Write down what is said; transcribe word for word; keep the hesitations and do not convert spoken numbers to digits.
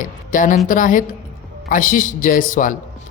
त्यानंतर आहेत आशिष जयस्वाल.